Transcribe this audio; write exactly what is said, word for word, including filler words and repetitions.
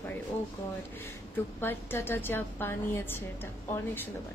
পারি। ও গড, দুপাট্টাটা যা বানিয়েছে, এটা অনেক সুন্দর।